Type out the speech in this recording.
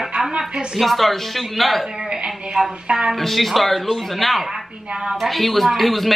I'm not pissed off He started shooting up. And they have a family. And she started losing out. Happy now. He was.